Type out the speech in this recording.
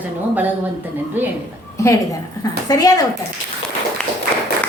ಬಳಗುವಂತನೆಂದು ಹೇಳಿದ. ಹೇಳಿದನು. ಸರಿಯಾದ ಉತ್ತರ.